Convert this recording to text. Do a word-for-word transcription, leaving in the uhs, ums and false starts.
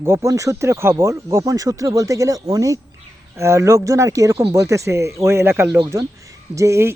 গোপন সূত্রে খবর, গোপন সূত্র বলতে গেলে অনেক লোকজন আর কি এরকম বলতেছে ওই এলাকার লোকজন যে এই।